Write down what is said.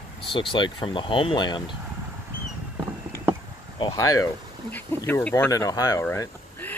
This looks like from the homeland. Ohio. You were born in Ohio, right?